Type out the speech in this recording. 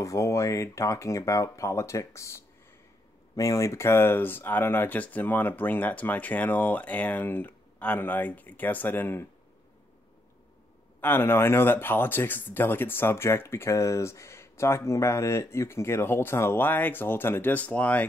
Avoid talking about politics, mainly because, I don't know, I just didn't want to bring that to my channel, and I don't know, I guess I didn't, I don't know, I know that politics is a delicate subject because talking about it, you can get a whole ton of likes, a whole ton of dislikes.